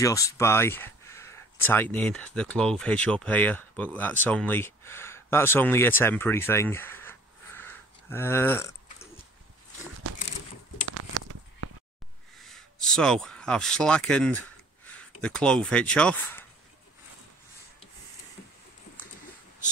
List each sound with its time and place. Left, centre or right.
0.0 s speech: centre
10.9 s a sound: right
12.4 s speech: centre